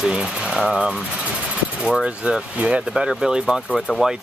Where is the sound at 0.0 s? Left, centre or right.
Centre.